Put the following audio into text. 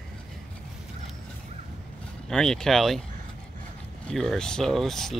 Aren't you, Callie? You are so slow.